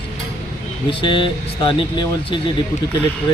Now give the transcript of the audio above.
विषय स्थानिक लेवलचे जे डेप्युटी कलेक्टर.